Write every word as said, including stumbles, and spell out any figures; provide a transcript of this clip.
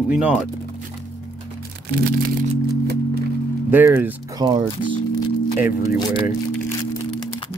Not. There is cards everywhere.